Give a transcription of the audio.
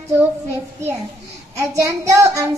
To 15. A gentle and